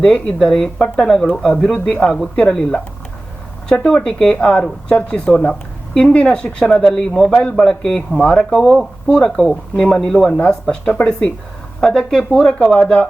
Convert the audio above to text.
ಇದ್ದರೆ ಪಟ್ಟಣಗಳು ಅಭಿವೃದ್ಧಿ ಆಗುತ್ತಿರಲಿಲ್ಲ. ಚಟುವಟಿಕೆ 6, ಚರ್ಚಿಸೋಣ. ಇಂದಿನ ಶಿಕ್ಷಣದಲ್ಲಿ ಮೊಬೈಲ್ ಬಳಕೆ ಮಾರಕವೋ ಪೂರಕವೋ? ನಿಮ್ಮ ನಿಲುವನ್ನು ಸ್ಪಷ್ಟಪಡಿಸಿ. ಅದಕ್ಕೆ ಪೂರಕವಾದ.